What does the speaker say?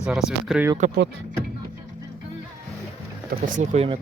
Зараз відкрию капот та послухаємо, як.